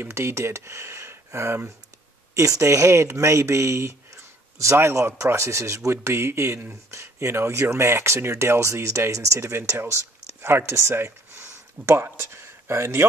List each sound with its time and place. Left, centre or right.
0.0 s speech: right